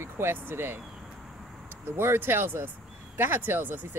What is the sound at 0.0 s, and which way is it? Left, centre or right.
Speech, right.